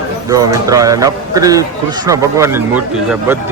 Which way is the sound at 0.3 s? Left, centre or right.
Centre.